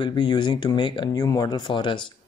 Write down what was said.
We'll be using to make a new model for us.